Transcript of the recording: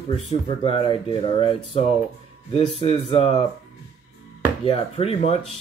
Super, super glad I did. All right, so this is yeah, pretty much.